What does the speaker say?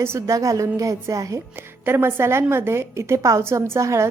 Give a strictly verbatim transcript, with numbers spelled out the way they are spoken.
सुद्धा घालून घ्यायचे आहे. तर मसाल्यांमध्ये इथे पाव चमचा हळद.